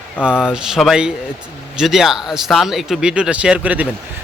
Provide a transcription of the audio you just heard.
সবাই যদি চান একটু ভিডিওটা শেয়ার করে দেবেন।